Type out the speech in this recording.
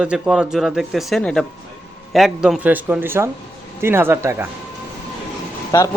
যে করজ জোড়া দেখতেছেন, এটা একদম ফ্রেশ কন্ডিশন, 3000 টাকা। তারপর।